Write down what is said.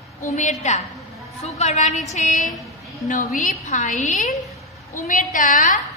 ઉમેરતા. શું કરવાની છે? નવી ફાઇલ ઉમેરતા.